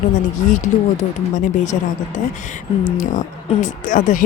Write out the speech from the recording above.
ನನಗೆ ಈಗಲೂ ಅದು ತುಂಬಾ ಬೇಜಾರಾಗುತ್ತೆ. ಅದು.